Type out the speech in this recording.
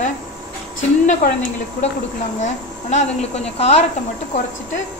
சின்ன குழந்தைங்களுக்கு கூட கொடுக்கலாங்க. ஆனால் அதுங்களுக்கு கொஞ்சம் காரத்தை மட்டும் குறைச்சிட்டு.